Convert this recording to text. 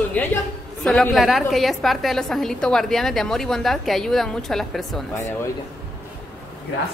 En ella. Solo aclarar que ella es parte de los angelitos guardianes de amor y bondad que ayudan mucho a las personas. Vaya, oiga. Gracias.